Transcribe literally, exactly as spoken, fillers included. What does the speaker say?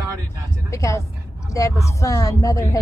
Because Dad was fun. Mother had.